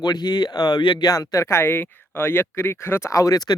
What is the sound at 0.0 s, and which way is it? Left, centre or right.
Speech, left.